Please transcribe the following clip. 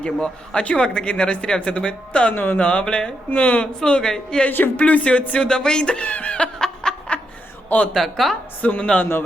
А чувак такий не розтірявся, думає: "Та ну на, бля, ну, слухай, я ще в плюсі отсюда вийду". Отака сумна новина.